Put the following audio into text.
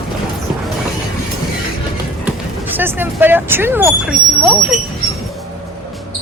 Все з ним в порядку. Чого він мокрий? Він мокрий?